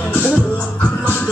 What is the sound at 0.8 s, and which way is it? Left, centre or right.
Music, centre.